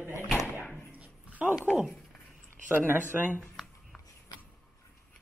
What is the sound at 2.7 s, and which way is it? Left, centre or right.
Speech, right.